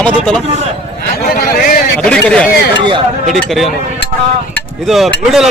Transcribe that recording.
ರಾಮದೂತಲ್ಲ, ಅದಡಿ ಕರಿಯ, ಅದಡಿ ಕರಿಯ ನೋಡಿ. ಇದು ಬೆಳ್ಳುಳ್ಳಿ.